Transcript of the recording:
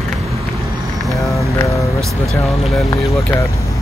And the rest of the town, and then you look at